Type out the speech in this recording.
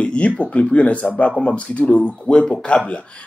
Ipo klipu hiyo inasambaa kwamba msikiti ule ulikuwepo kabla.